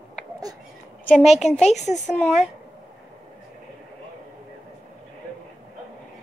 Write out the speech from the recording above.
Jamaican faces some more.